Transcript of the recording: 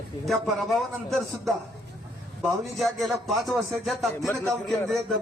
त्या पराभवानंतर सुद्धा भाऊनी ज्या गेल्या 5 वर्षाच्या ताकदीने काम केलं.